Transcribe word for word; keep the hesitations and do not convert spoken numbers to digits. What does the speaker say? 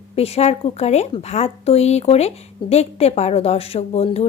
Pressure কুকারে ভাত তৈরি করে দেখতে পারো দর্শক বন্ধু।